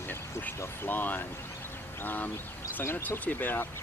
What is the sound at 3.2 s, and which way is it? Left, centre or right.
Speech, left.